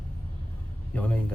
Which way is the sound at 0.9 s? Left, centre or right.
Centre.